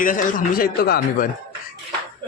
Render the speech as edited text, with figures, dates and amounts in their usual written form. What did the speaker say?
कशाला थांबू शकतो का आम्ही पण?